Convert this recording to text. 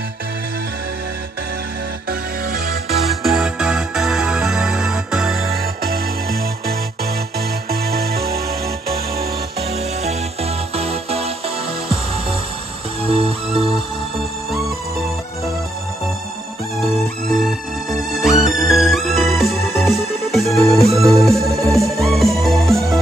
(no speech)